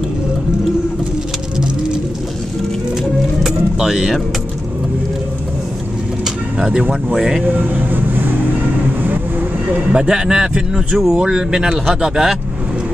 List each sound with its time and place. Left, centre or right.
3.0 s music: centre
6.6 s speech: centre
7.4 s vehicle: right
9.0 s train: right
9.9 s speech: centre